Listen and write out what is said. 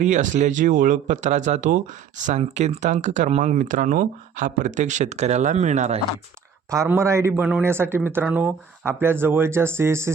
असल्याची ओळखपत्राचा तो सांकेतांक क्रमांक मित्रांनो, हा प्रत्येक शेतकऱ्याला मिळणार आहे. फार्मर ID बनवण्यासाठी मित्रांनो, आपल्या जवळच्या CSC.